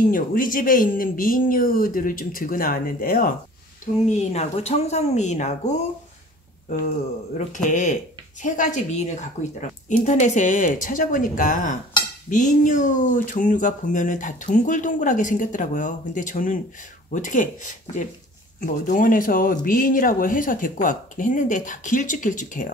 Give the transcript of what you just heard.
우리 집에 있는 미인유들을 좀 들고 나왔는데요. 동미인하고 청성미인하고 이렇게 세 가지 미인을 갖고 있더라고요. 인터넷에 찾아보니까 미인유 종류가 보면은 다 동글동글하게 생겼더라고요. 근데 저는 어떻게 이제 뭐 농원에서 미인이라고 해서 데리고 왔긴 했는데 다 길쭉길쭉해요.